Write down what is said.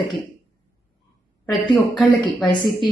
ప్రతి ఒక్కళ్ళకి వైసీపీ.